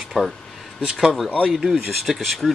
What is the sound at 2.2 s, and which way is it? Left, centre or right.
Speech, centre.